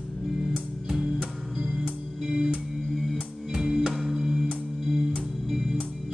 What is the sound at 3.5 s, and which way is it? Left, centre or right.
Music, centre.